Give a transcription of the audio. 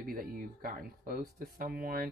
Be that you've gotten close to someone.